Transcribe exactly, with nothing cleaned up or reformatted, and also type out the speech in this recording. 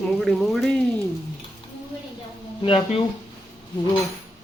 મુગડી મુગડી ને આપ્યું જો.